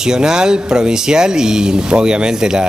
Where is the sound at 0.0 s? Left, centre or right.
Centre.